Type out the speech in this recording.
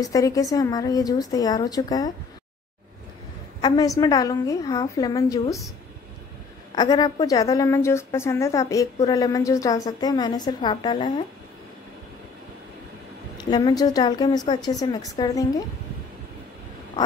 इस तरीके से हमारा ये जूस तैयार हो चुका है। अब मैं इसमें डालूंगी half lemon juice. अगर आपको ज़्यादा लेमन जूस पसंद है तो आप एक पूरा लेमन जूस डाल सकते हैं, मैंने सिर्फ हाफ डाला है। लेमन जूस डाल के हम इसको अच्छे से मिक्स कर देंगे।